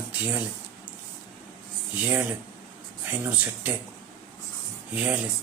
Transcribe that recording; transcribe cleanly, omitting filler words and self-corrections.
7 7 508 7.